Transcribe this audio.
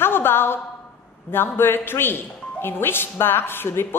How about number 3? In which box should we put?